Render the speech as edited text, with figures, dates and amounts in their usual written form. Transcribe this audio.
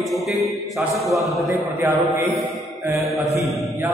छोटे शासक हुआ करते थे प्रतिहारों के अधीन या।